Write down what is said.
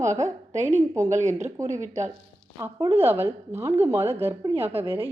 Training போங்கள் என்று கூறிவிட்டாள். அப்பொழுது அவள் 4 மாத கர்ப்பிணியாக வேற.